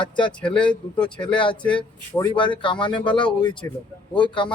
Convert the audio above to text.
বাচ্চা ছেলে, দুটো ছেলে আছে, পরিবারে কামানে বেলা ওই ছিল, ওই।